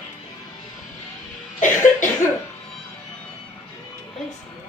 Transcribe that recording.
I need some.